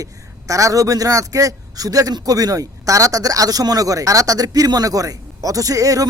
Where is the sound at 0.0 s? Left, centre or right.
Right.